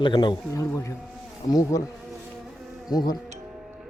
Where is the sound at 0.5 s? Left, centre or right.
Left.